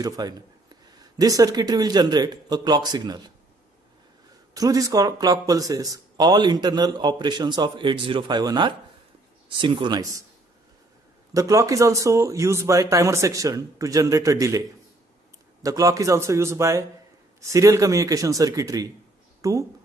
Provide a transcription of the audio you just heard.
8059. This circuitry will generate a clock signal. Through these clock pulses, all internal operations of 8051 are synchronized. The clock is also used by timer section to generate a delay. The clock is also used by serial communication circuitry to